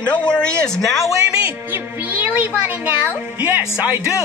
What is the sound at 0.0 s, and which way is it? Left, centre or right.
Speech, centre.